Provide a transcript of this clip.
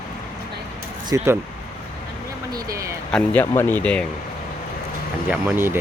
ชื่อต้น อัญมณีแดง อัญมณีแดง อัญมณีแด